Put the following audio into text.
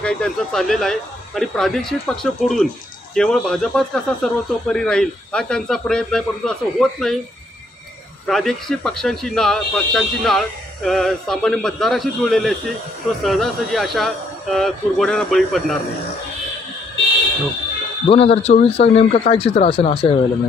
काही त्यांचं चाललेलं आहे आणि प्रादेशिक पक्ष फोडून केवळ भाजपाच कसा सर्वतोपरी राहील हा त्यांचा प्रयत्न आहे, परंतु असं होत नाही. प्रादेशिक पक्षांची नाळ सामान्य मतदाराशी जुळलेली असते, तो सहजासहजी अशा कुरघोड्यांना बळी पडणार नाही. 2024चं नेमकं काय चित्र असेल अशा वेळेला?